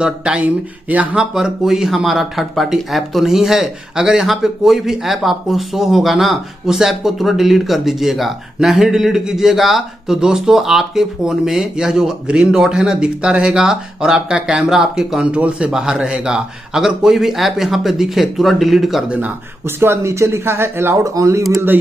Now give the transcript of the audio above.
The time, यहाँ पर कोई हमारा third party app तो नहीं है। अगर यहाँ पे कोई भी ऐप आपको शो होगा ना, उस ऐप को तुरंत डिलीट कर दीजिएगा। नहीं डिलीट कीजिएगा तो दोस्तों आपके फोन में यह जो ग्रीन डॉट है ना दिखता रहेगा और आपका कैमरा आपके कंट्रोल से बाहर रहेगा। अगर कोई भी ऐप यहाँ पे दिखे तुरंत डिलीट कर देना। उसके बाद नीचे लिखा है allowed only will the